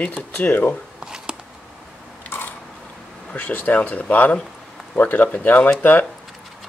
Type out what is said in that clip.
Need to do, push this down to the bottom, work it up and down like that.